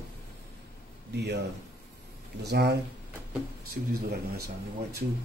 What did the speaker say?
The design. See what these look like on this side. They're white too.